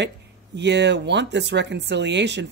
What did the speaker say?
You want this reconciliation.